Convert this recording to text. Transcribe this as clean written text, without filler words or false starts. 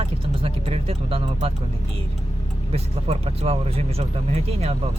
Тому знаки пріоритету в даному випадку не діють. Якби світлофор працював у режимі жовтого миготіння або в